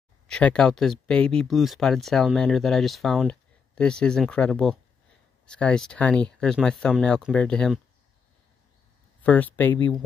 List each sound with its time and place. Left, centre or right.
0.3 s speech: centre
9.2 s speech: centre